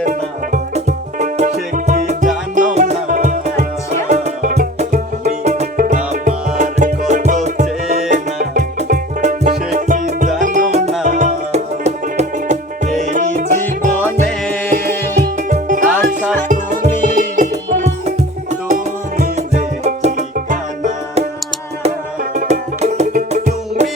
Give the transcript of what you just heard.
না, সে কি জানো না? তুমি আমার কত চেনা, সে কি জানো না? এই জীবনে আশা তুমি, তুমি যে ঠিকানা। তুমি।